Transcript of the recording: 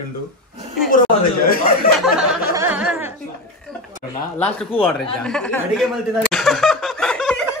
Last ಕೂ order ಅಡಿಗೆ ಮಲ್ತಿನ.